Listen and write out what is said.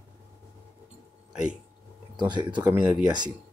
Ahí. Entonces esto caminaría así.